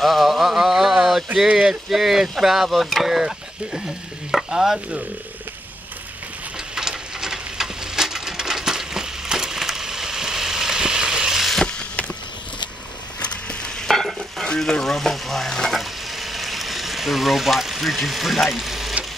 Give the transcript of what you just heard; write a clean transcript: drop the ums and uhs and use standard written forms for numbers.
Uh-oh, uh-oh, uh-oh, serious, serious problems here. Awesome. Through the rubble pile. The robot searches for life.